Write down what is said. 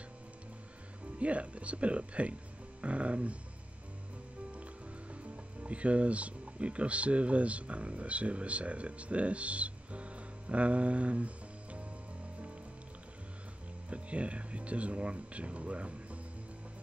Yeah, it's a bit of a pain, because we've got servers and the server says it's this, but yeah, it doesn't want to.